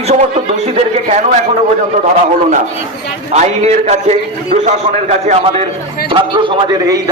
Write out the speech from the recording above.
সমস্ত দোষীদেরকে কেন এখনো পর্যন্ত ধরা হলো না? আইনের কাছে, প্রশাসনের কাছে আমাদের ছাত্র সমাজের এই।